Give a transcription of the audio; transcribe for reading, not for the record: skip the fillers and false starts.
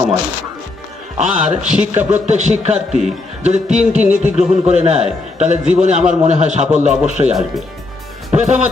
সময়। আর শিক্ষা, প্রত্যেক শিক্ষার্থী যদি তিনটি নীতি গ্রহণ করে নেয়, তাহলে জীবনে আমার মনে হয় সাফল্য অবশ্যই আসবে। প্রথমত।